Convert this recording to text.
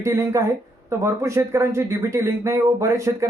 Link आहे, तर भरपूर शेतकऱ्यांची डीबीटी लिंक नाही व बरेच शेतकऱ्यांची.